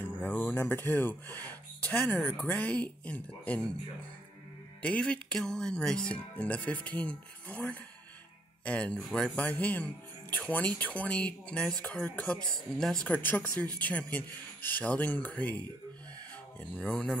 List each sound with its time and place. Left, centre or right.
0.0 s a sound: left
0.5 s a man's voice: left
4.8 s a man's voice: centre
13.1 s a man's voice: left
16.7 s speech: centre